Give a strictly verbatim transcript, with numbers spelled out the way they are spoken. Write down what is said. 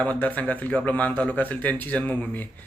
मतदारसंघ असेल किंवा आपला माण तालुका असेल, त्यांची जन्मभूमी आहे.